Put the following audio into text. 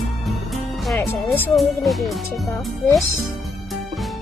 Alright, so this is what we're gonna do. Take off this.